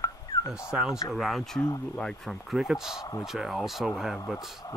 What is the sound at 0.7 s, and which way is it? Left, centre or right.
Speech, centre.